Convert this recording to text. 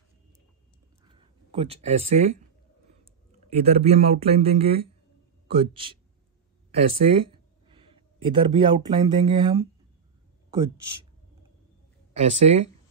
कुछ ऐसे। इधर भी हम आउटलाइन देंगे कुछ ऐसे, इधर भी आउटलाइन देंगे हम कुछ ऐसे।